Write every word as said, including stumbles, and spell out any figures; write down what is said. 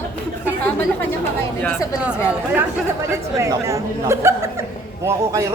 Saka Malacanang ka ngayon, hindi sa Valenzuela. Wala kasi sa Valenzuela. Naku, naku. Kung ako kay.